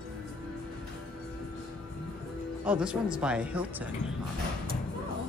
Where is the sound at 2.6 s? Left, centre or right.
Centre.